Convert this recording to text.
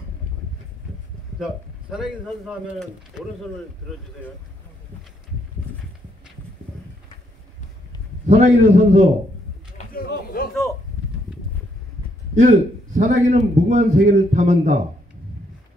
자, 산악인 선서하면 오른손을 들어주세요. 산악인은 선서. 1. 산악인은 무궁한 세계를 탐한다.